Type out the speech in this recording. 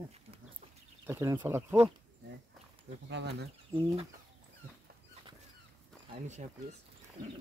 Tá querendo falar com o vô? É, eu comprar banana. Aí não tinha preço.